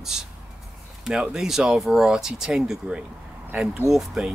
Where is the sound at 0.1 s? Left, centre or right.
Centre.